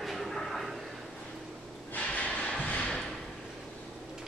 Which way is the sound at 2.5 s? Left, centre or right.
Left.